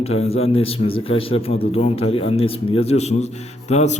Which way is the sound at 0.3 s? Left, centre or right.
Left.